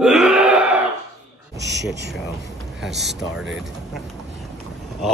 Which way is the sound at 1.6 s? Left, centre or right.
Right.